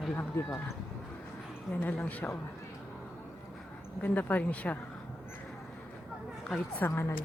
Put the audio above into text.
Na lang, di ba? Yan na lang siya, oh. Ganda pa rin siya. Kahit sanga na lang.